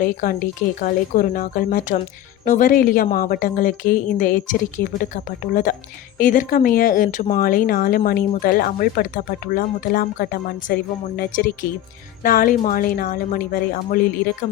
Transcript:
கண்டி, கேகாலை, குருநாகல் மற்றும் நுவரெலியா மாவட்டங்களுக்கே இந்த எச்சரிக்கை விடுக்கப்பட்டுள்ளது. இதற்கமைய இன்று மாலை 4 மணி முதல் அமுல்படுத்தப்பட்டுள்ள முதலாம் கட்ட மண் சரிவு முன்னெச்சரிக்கை நாளை மாலை 4 மணி வரை அமுலில் இருக்கும்.